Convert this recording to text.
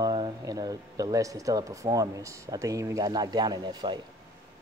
In a less than stellar performance. I think he even got knocked down in that fight.